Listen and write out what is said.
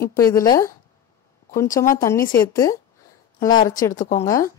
இப்போ இதில் கொஞ்சமாக தண்ணி சேர்த்து நல்லா அரைச்சி எடுத்துக்கோங்க.